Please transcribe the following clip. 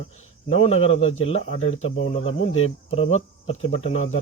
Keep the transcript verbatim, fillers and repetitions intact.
ನವನಗರದ ಜಿಲ್ಲಾ ಆಡಳಿತ ಭವನದ ಮುಂದೆ ಬೃಹತ್ ಪ್ರತಿಭಟನಾ.